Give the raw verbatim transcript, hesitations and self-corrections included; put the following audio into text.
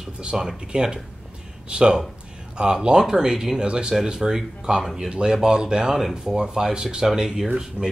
With the sonic decanter. So, uh, long-term aging, as I said, is very common. You'd lay a bottle down in four, five, six, seven, eight years, maybe.